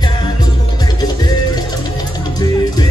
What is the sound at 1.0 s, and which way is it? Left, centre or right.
Music, centre.